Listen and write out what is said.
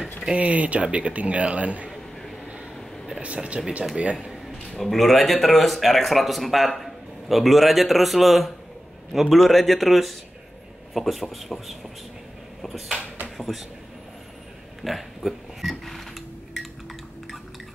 Cabe ketinggalan. Dasar cabe-cabean. Ngeblur aja terus, RX 104. Ngeblur aja terus lo. Ngeblur aja terus. Fokus, fokus, fokus, fokus. Fokus, fokus. Nah, good.